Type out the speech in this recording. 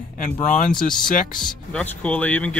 And bronze is 6. That's cool. They even give